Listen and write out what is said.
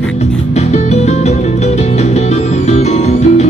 (no speech)